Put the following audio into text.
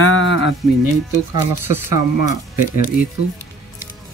Adminnya itu kalau sesama BRI itu.